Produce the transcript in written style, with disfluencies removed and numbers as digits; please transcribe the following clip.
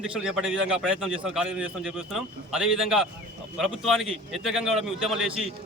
దీక్షలు చేపట్టే విధంగా ప్రయత్నం చేస్తాం, కార్యక్రమం చేస్తాం చెప్పిస్తున్నాం. అదేవిధంగా ప్రభుత్వానికి వ్యతిరేకంగా కూడా మేము ఉద్యమాలు చేసి.